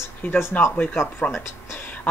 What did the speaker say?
He does not wake up from it.